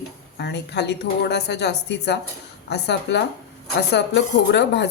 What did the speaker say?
आणि खाली थोडासा जास्तीचा असं आपलं खोबरं.